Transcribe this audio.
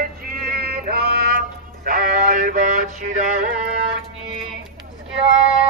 Regina, salvaci da ogni schiavo.